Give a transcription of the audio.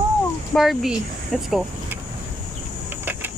Barbie. Let's go.